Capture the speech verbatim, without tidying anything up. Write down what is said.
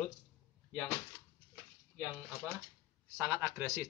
Yang yang apa sangat agresif.